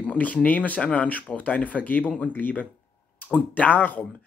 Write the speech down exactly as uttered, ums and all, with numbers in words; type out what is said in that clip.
Und ich nehme es in Anspruch, deine Vergebung und Liebe. Und darum